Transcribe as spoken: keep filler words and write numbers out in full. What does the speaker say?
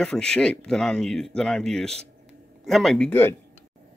Different shape than I'm used than I've used. That might be good.